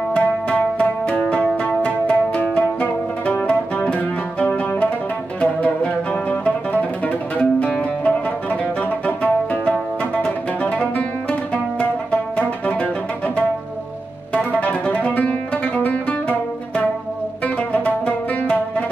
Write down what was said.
(no speech)